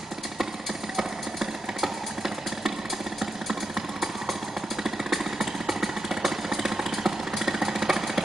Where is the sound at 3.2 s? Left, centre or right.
Centre.